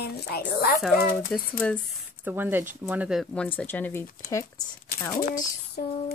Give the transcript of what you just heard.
I love them. So this was the one that one of the ones that Genevieve picked out. They are so